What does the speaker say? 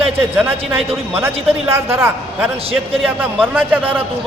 जनाची नाही थोडी मनाची तरी लाज धरा, कारण शेतकरी आता मरणाच्या दारात उभा.